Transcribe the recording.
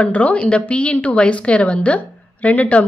பண்ணுறோம்? இந்த p into Y ஸ்கொயரை வந்து ரெண்டு டேர்ம்.